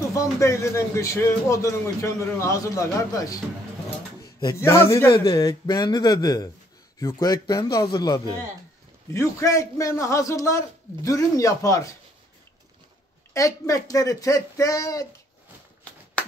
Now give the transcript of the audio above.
Tufanbeyli'nin kışı, odununu kömürünü hazırla kardeş. Ekmeğini dedi, ekmeğini dedi. Yuka ekmeğini de hazırladı. Yuka ekmeğini hazırlar, dürüm yapar. Ekmekleri tek tek.